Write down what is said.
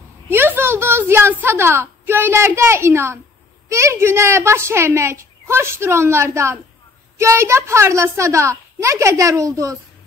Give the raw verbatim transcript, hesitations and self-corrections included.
Yüz ulduz yansa da göylərdə inan, bir günə baş əymək xoşdur onlardan. Göydə parlasa da nə qədər ulduz,